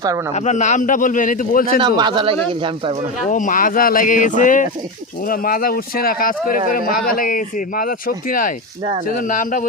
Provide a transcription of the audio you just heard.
পারবো না। আপনার নামটা বলবেন, এই তো বলছেন তো। না, মাজা লাগে গেছে, আমি পারবো না। ও মাজা লেগে গেছে, ওনার মাজা উঠছে না, কাজ করে করে মাজা লেগে গেছে, মাজার শক্তি নাই, সেজন্য নামটা।